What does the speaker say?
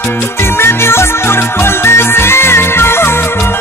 Dime Dios por cuál destino.